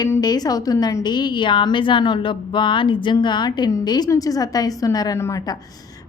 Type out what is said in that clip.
10 days అవుతుందండి. ఈ Amazon వాళ్ళు అబ్బా నిజంగా 10 డేస్ నుంచి సతాయిస్తున్నారనమాట.